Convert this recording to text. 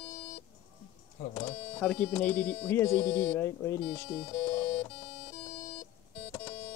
How to what? How to keep an ADD. He has ADD, right? Or ADHD. Probably.